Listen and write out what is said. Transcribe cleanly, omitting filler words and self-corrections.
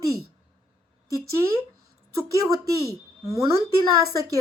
तिची चुकी होती म्हणून तिनं असं केलं.